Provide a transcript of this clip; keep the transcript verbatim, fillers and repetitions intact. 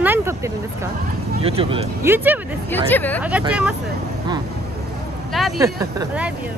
何撮ってるんですか？ YouTube で。 YouTube です。 YouTube？上がっちゃいます。うん。 Love you. Love you.